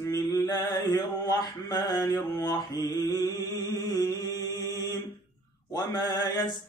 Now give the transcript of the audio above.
الله الرحمن الرحيم. وما.